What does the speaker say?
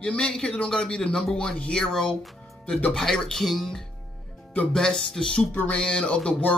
Your main character don't gotta be the number one hero, the Pirate King, the best, the Superman of the world.